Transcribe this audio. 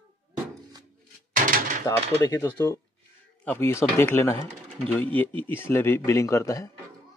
तो आपको देखिए दोस्तों, आपको ये सब देख लेना है जो ये इसलिए भी बिलिंग करता है।